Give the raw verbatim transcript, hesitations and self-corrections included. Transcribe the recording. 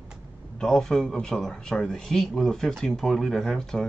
Dolphins, I'm sorry, sorry, the Heat with a fifteen-point lead at halftime.